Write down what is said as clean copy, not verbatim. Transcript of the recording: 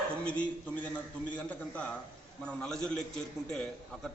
9 గంటలకంతా మనం నల్లచెరువు లేక్ చేరుకుంటే అక్కడ.